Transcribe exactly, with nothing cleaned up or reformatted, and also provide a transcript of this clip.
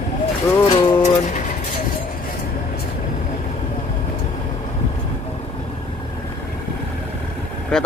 Turun. Kereta.